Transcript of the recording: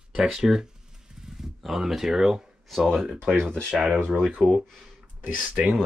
Texture on the material, so it plays with the shadows really cool. These stainless.